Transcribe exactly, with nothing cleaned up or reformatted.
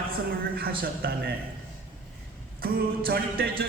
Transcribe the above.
말씀을 하셨다네. 그 절대적.